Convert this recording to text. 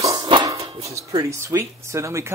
which is pretty sweet. So then we come